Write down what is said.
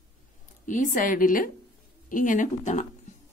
ഈ സൈഡിൽ ഇങ്ങനെ കുത്തണം.